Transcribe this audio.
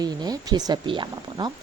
နဲ့ဖြည့်စွက်ပေးရမှာပေါ့နော်။